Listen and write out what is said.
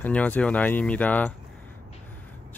안녕하세요, 나인입니다.